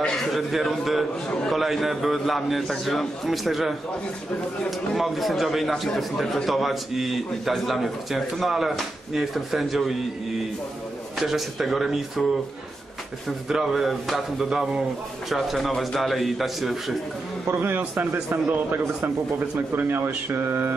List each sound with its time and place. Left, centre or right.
0.0 s a man's voice: centre
11.1 s a man's voice: centre
13.5 s a man's voice: centre
17.6 s a man's voice: right